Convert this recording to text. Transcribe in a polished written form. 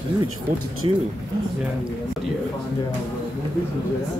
Huge, 42. Yeah.